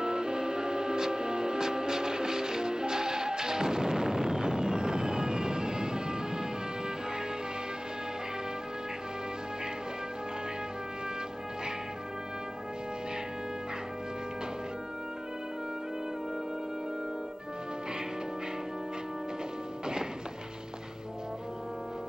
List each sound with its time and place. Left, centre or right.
0.0 s music: centre